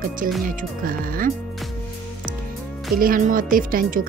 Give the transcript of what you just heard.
kecilnya juga. Pilihan motif dan juga